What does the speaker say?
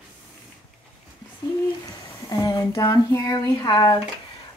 See? And down here we have